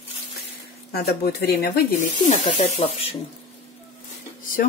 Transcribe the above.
Надо будет время выделить и накатать лапши. Все.